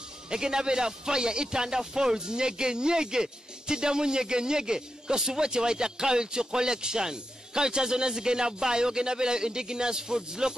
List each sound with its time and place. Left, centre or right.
0.3 s speech: right